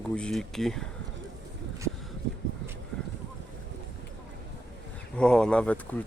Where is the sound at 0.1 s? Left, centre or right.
Centre.